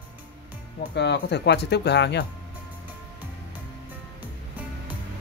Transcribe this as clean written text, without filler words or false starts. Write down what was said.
Hoặc có thể qua trực tiếp cửa hàng nhá.